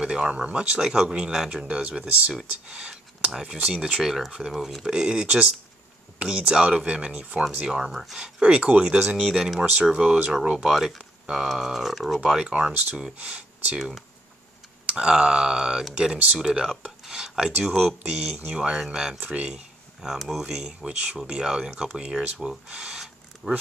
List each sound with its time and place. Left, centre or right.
0.0 s speech: centre
1.8 s speech: right
5.2 s speech: right; by 8.3 s centre
8.4 s speech: right
9.2 s speech: centre
9.6 s speech: right
10.6 s speech: centre; by 13.7 s right
13.7 s speech: centre
19.1 s speech: right
22.7 s a sound: centre